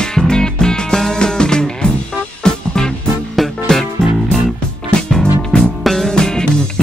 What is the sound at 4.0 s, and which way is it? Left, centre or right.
Music, centre.